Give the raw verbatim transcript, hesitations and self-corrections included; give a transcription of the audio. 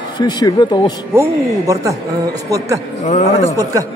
Сүүс сүүрбэ тоҕус. Оу, барта, спортка. Арада спортка.